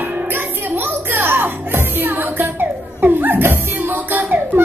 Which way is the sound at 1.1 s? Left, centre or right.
Right.